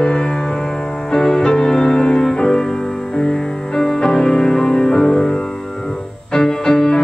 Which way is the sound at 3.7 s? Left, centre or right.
Centre.